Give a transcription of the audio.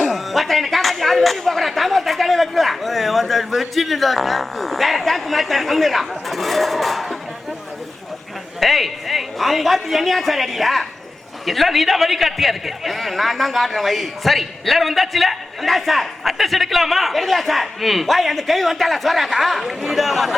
ஒருத்தன் என்ன கேட்காது, யாரும் வெளியே போகிறா தாமல் தட்டாலே வெட்டுவேன். வச்சுட்டுடா டேங்கு. வேற டேங்க் மாத்தாரு கம்மிடா. ஏய், அவங்க பார்த்து என்னையா சார் அடிக்கிறா? எல்லாம் நீதான் வழி காட்டியா அதுக்கு. நான் தான் காட்டுறேன் வை. சரி, எல்லாரும் வந்தாச்சுல? வந்தா சார். அட்ரஸ் எடுக்கலாமா? எடுக்கலாம் சார். ம். வாய், அந்த கை வந்துட்டால சோறாக்கா. நீடா.